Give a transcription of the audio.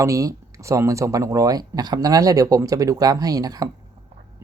นี้ 22,600 นะครับ ดังนั้นแล้วเดี๋ยวผมจะไปดูกราฟให้นะครับ